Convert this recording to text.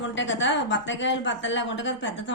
ఉంటాయి కదా, బత్తాయికాయలు బత్తాయిలాగా ఉంటాయి కదా, పెద్ద.